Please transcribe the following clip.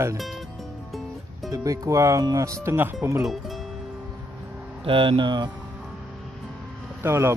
Lebih kurang setengah pemeluk. Dan tak tahulah.